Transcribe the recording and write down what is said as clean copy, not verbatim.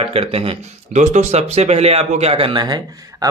करते हैं। दोस्तों सबसे पहले आपको क्या करना है,